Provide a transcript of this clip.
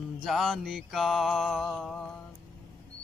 জানি কার।